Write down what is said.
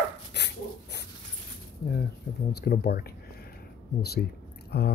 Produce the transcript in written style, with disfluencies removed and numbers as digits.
Yeah, everyone's going to bark. We'll see.